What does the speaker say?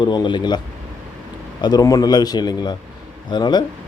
வருவாங்க இல்லைங்களா? அது ரொம்ப நல்ல விஷயம் இல்லைங்களா? அதனால்.